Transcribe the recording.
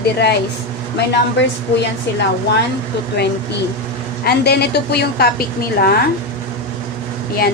Rice. May numbers po yan sila, 1 to 20. And then, ito po yung topic nila. Ayan.